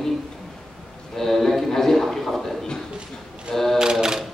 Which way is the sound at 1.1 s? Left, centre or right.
Centre.